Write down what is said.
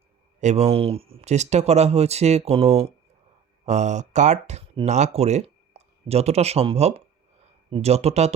এবং চেষ্টা করা হয়েছে কোনো কাট না করে যতটা সম্ভব যতটা।